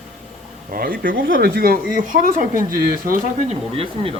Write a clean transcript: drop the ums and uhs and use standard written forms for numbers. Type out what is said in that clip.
아, 이 배꼽살은 지금 이 화로 상태인지 선어 상태인지 모르겠습니다.